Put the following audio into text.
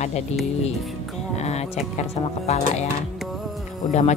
Ada di ceker sama kepala ya. Udah mah.